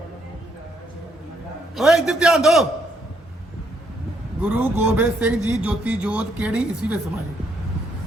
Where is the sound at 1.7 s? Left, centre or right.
Centre.